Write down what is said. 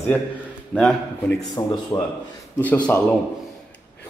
Né? A conexão do seu salão.